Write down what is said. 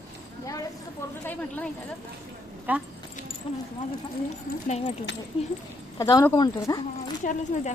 यावेळेस तुझं पोरगं काही म्हटलं नाही का गं? का? नाही म्हटलं. का जाऊ नको म्हणतो का? विचारलंच नाही.